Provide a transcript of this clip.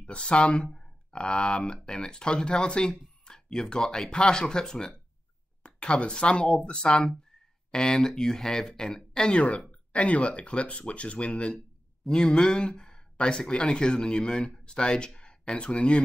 The sun, then it's totality. You've got a partial eclipse when it covers some of the sun, and you have an annular eclipse, which is when the new moon basically only occurs in the new moon stage, and it's when the new